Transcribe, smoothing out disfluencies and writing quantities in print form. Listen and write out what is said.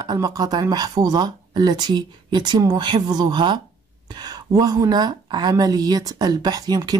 المقاطع المحفوظة التي يتم حفظها، وهنا عملية البحث يمكن.